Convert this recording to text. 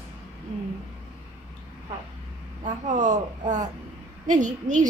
嗯，好，然后那您。